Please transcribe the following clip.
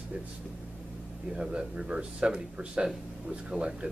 It's, you have that reversed, 70% was collected.